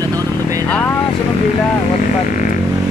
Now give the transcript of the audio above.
Ako ng nobela. Ah, sa nobela, Wattpad.